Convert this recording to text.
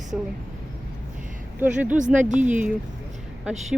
Тож іду з надією. А ще